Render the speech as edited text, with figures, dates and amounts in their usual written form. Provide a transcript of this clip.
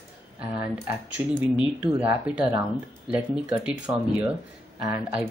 And actually we need to wrap it around. Let me cut it from here, and I